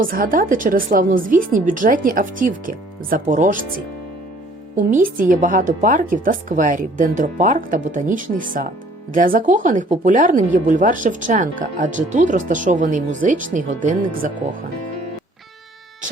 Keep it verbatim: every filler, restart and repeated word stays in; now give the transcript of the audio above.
Згадати через славнозвісні бюджетні автівки «Запорожці». У місті є багато парків та скверів, дендропарк та ботанічний сад. Для закоханих популярним є бульвар Шевченка, адже тут розташований музичний годинник закоханих.